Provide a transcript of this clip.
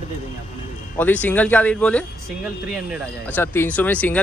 दे देंगे अपन। और ये सिंगल क्या रेट बोले? सिंगल 300 आ जाएगा। अच्छा, 300 में सिंगल।